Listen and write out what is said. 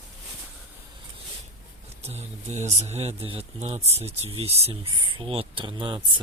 Так, DSG 19 813.